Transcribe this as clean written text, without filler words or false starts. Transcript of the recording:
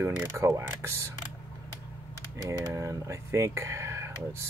Doing your coax. And I think, let's